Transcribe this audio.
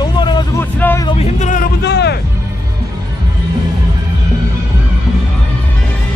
너무 많아가지고 지나가기 너무 힘들어요, 여러분들.